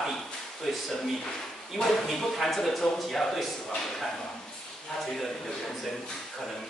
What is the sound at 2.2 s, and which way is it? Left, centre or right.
Speech, centre.